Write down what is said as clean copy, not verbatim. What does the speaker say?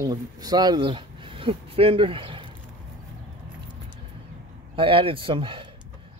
On the side of the fender, I added some